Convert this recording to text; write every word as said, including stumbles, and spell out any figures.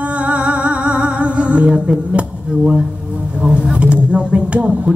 เมียเป็นแม่ครัว เราเป็นยอดขุน